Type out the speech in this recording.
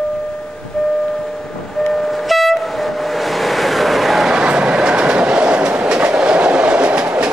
(no speech)